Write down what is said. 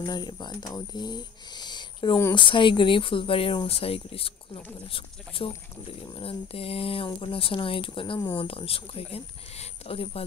Re·baa da·ode Rongsaigri, Phulbari Rongsaigri skul nokona sokjok, dakgiminade ong·gnasa nangaijokna mo, da·on sokaigen. Da·ode.